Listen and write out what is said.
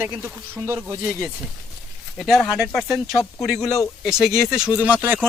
এটা কিন্তু খুব সুন্দর গজিয়ে গিয়েছে। এটার 100% সব কুড়িগুলো এসে গিয়েছে, শুধুমাত্র এখন।